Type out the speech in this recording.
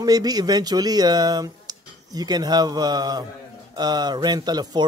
Maybe eventually you can have a rental of four.